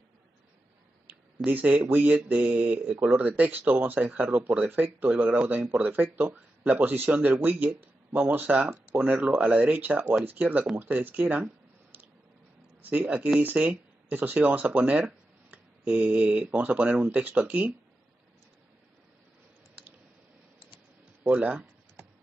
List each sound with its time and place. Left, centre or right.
1.0 s speech: right
21.3 s speech: centre